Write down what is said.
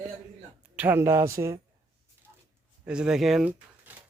ঠান্ডা আছে। এই যে দেখেন।